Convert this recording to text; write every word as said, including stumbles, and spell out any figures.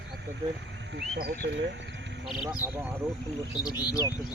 আপনাদের উৎসাহ পেলে আমরা আবার আরও সুন্দর সুন্দর ভিডিও আপনাদের।